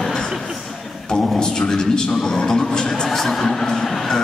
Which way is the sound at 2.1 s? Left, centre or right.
Centre.